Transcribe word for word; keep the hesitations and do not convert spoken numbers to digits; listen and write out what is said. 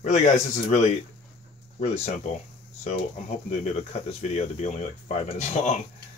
Really, guys, this is really, really simple. So I'm hoping to be able to cut this video to be only like five minutes long.